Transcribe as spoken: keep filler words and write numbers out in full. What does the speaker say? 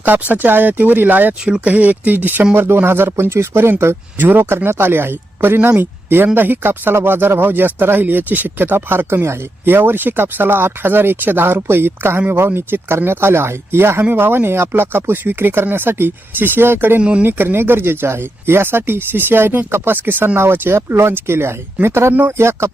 कापसाच्या आयातीवरील आयात शुल्क हे एकतीस डिसेंबर दोन हजार पंचवीस पर्यंत झिरो करण्यात आले आहे. परिणामी यंदाही कापसाला बाजारभाव जास्त राहील याची शक्यता फार कमी आहे. यावर्षी कापसाला आठ हजार एकशे दहा रुपये इतका हमीभाव निश्चित करण्यात आला आहे. या हमीभावाने आपला कापूस विक्री करण्यासाठी सीसीआय कडे नोंदणी करणे गरजेचे आहे. यासाठी सीसीआयने कपास किसान नावाचे ॲप लॉन्च केले आहे. मित्रांनो, या कपास.